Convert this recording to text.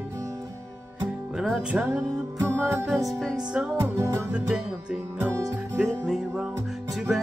When I try to put my best face on, you know the damn thing always fit me wrong. Too bad.